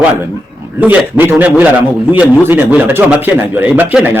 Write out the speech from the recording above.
ဝလွယ်လူရဲ့မေထုံနဲ့မွေးလာတာမဟုတ်ဘူးလူရဲ့မျိုးစေ့နဲ့မွေးလာတချို့ကမဖြစ်နိုင်ပြောတယ်မဖြစ်နိုင်တာ။